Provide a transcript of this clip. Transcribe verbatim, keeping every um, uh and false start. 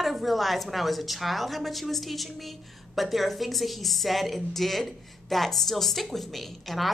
Have realized when I was a child how much he was teaching me, but there are things that he said and did that still stick with me. And I